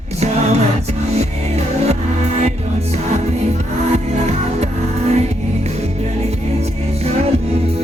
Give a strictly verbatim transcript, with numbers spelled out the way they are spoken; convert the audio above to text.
เธอมาทำให้ละลายโดนสาปให้ตายแล้วตายอีกอย่าได้คิดที่จะลืม